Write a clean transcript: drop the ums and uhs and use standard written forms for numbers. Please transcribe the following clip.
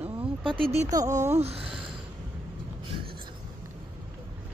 Oh, pati dito oh.